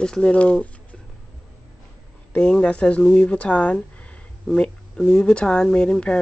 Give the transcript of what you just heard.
This little thing that says Louis Vuitton, Louis Vuitton made in Paris.